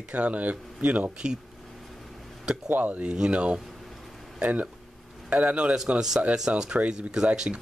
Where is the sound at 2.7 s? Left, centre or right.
Right.